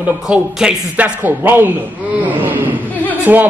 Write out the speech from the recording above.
Them cold cases, that's Corona. So I'm